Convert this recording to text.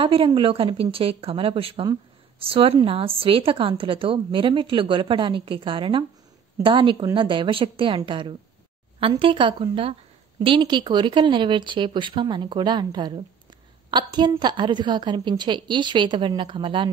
గులాబీ రంగులో కనిపించే కమల పుష్పం స్వర్ణ శ్వేతకాంతులతో మిరమిట్లు గొలపడానికి కారణం దానికున్న దైవశక్తే అంటారు. అంతేకాకుండా దీనికి కోరికలు నెరవేర్చే పుష్పం అని కూడా అంటారు. అత్యంత అరుదుగా కనిపించే ఈ శ్వేతవర్ణ కమలాన్ని.